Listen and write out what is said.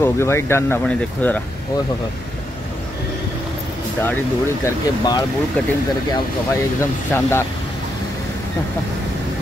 हो गई भाई डन अपनी, देखो जरा, ओए हो, दाढ़ी दूढ़ी करके बाल बूल कटिंग करके आपका भाई एकदम शानदार।